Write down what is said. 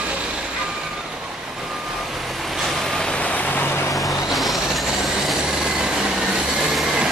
(no speech)